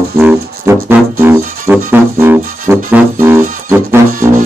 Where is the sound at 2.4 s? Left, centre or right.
Right.